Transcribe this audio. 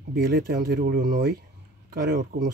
Bielete antiruliu noi, care oricum nu.